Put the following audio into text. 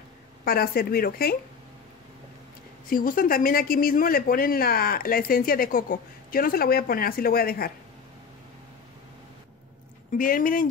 Para servir, ¿ok? Si gustan también aquí mismo le ponen la esencia de coco. Yo no se la voy a poner, así lo voy a dejar. Bien, miren,